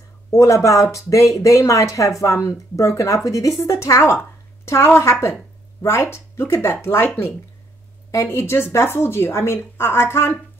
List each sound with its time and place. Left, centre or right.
0.3 s a woman's voice: left
8.1 s a woman's voice: left